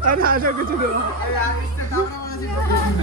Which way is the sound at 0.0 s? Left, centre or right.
Right.